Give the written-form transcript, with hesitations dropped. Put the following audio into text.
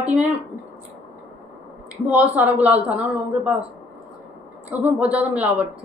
में बहुत सारा गुलाल था ना उन लोगों के पास, उसमें बहुत ज़्यादा मिलावट थी।